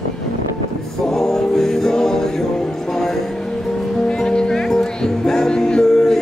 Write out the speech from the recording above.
You fought with all your might. Remember.